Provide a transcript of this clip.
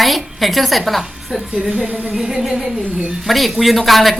เห็นเครื่องเสร็จปะล่ะ เห็นเห็นเห็นเห็นเห็นเห็นเห็นเห็นเห็น มาดิกูยืนตรงกลางเลย